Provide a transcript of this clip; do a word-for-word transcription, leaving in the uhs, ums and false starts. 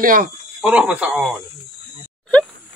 Ni ah. Orang masak.